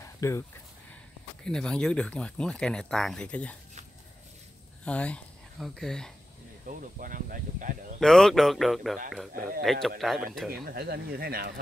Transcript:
Được. Cái này vẫn giữ được nhưng mà cũng là cây này tàn thì cái chứ. Rồi, ok. Cứu được qua năm để chục trái được. Được, được, được, được, được, được. Để chục trái bình thường. Thử coi nó như thế nào.